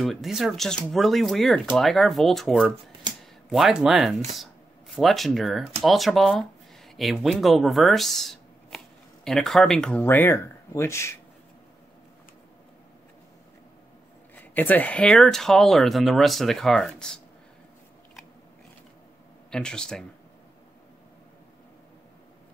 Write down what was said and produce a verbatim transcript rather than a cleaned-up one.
These are just really weird. Gligar, Voltorb, Wide Lens, Fletchinder, Ultra Ball, a Wingull Reverse, and a Carbink Rare, which it's a hair taller than the rest of the cards. Interesting.